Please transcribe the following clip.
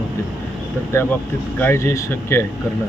होते, तर त्या बाबतीत काय जे शक्य आहे करणं.